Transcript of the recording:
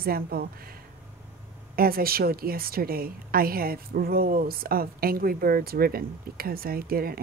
Example, as I showed yesterday, I have rolls of Angry Birds ribbon because I did an